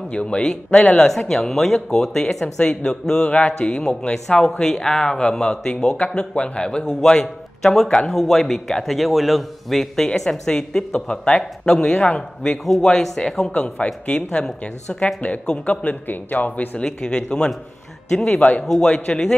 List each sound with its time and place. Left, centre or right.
0.1 s a man's voice: left
7.6 s a man's voice: centre; by 16.8 s left
16.8 s a man's voice: centre
18.4 s a man's voice: left